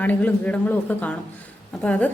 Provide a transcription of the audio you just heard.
പ്രാണികളും കീടങ്ങളും ഒക്കെ കാണും. അപ്പോൾ അത്